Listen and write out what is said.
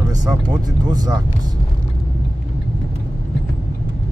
Atravessar a Ponte dos Arcos.